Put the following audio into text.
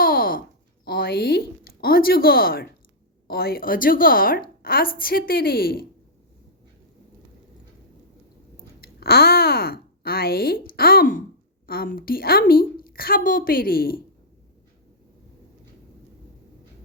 অয়ে অজগর, অয় অজগর আসছে তেরে। আ, আয়ে আম, আমটি আমি খাবো পেরে।